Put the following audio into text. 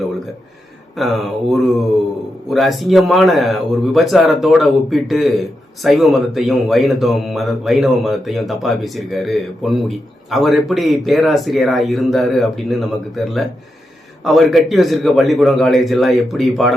ஒழுக்க ஒரு ஒரு அசிங்கமான ஒரு விபச்சாரத்தோட ஒப்பிட்டு சைவ மதத்தையும் வைணவ மதத்தையும் தப்பாக பேசியிருக்காரு பொன்முடி. அவர் எப்படி பேராசிரியராக இருந்தார் அப்படின்னு நமக்கு தெரில. அவர் கட்டி வச்சிருக்க பள்ளிக்கூடம் காலேஜ் எல்லாம் எப்படி பாடம்